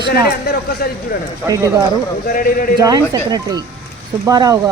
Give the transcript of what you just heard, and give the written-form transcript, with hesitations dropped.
రెడ్డి గారు, joint secretary Subbarao.